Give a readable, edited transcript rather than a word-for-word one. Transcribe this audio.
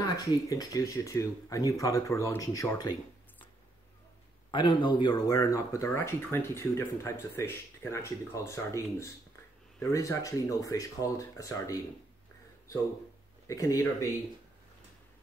I actually introduce you to a new product we're launching shortly. I don't know if you're aware or not, but there are actually 22 different types of fish that can actually be called sardines. There is actually no fish called a sardine. So it can either be